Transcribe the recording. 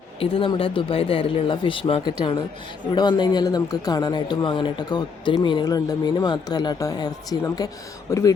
ഇത് നമ്മുടെ Dubai ദേരയിലുള്ള fish മാർക്കറ്റാണ്. ഇവിടെ വന്നു കഴിഞ്ഞാൽ നമുക്ക് കാണാനായിട്ടും വാങ്ങാനായിട്ടൊക്കെ ഒത്തിരി മീനുകളുണ്ട്. മീൻ മാത്രമല്ല കേട്ടോ, ഇറച്ചി. നമുക്ക് ഒരു